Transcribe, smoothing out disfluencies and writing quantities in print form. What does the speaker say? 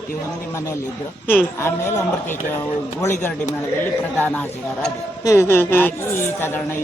ಹೊಂದಿ ಮನೆಯಲ್ಲಿದ್ದರು. ಆಮೇಲೆ ಅಮೃತೇಶ್ವರ ಗೋಳಿಗರಡಿ ಮೇಳದಲ್ಲಿ ಪ್ರಧಾನ ಹಾಸ್ಯಗಾರ ಆದೆ. ಹ್ಮ್ ಹ್ಮ್ ಹಾಗೆ ಸಾಧಾರಣ.